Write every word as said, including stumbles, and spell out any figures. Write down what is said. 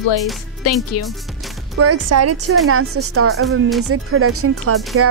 Blaze. Thank you. We're excited to announce the start of a music production club here at